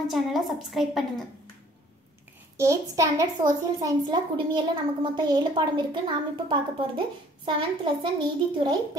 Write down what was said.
சேனலை சப்ஸ்கிரைப் பண்ணுங்கள். 8th standard social சயின்ஸில் குடிமியலில் நமக்கு மொத்தம் 7 பாடம் இருக்குது. நாம் இப்போ பார்க்க போகிறது 7th lesson நீதித்துறை.